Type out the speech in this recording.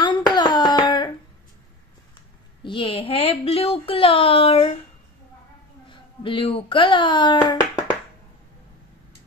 Brown colour. ये है blue colour, blue colour.